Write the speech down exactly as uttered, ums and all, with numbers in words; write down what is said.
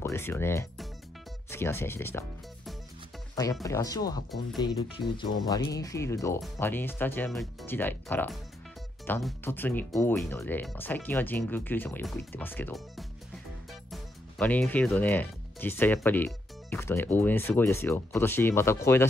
ですよね。好きな選手でした。やっぱり足を運んでいる球場、マリンフィールド、マリンスタジアム時代からダントツに多いので、最近は神宮球場もよく行ってますけど、マリンフィールドね、実際やっぱり行くとね、応援すごいですよ。今年また声出